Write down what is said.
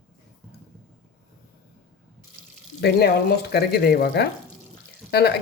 ಬೆಣ್ಣೆ ಆಲ್ಮೋಸ್ಟ್ ಕರಗಿದೆ. ಇವಾಗ ನಾನು.